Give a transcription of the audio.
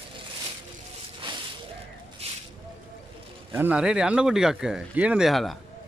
යන්න අරේට යන්නකො ටිකක් කියන දේ අහලා.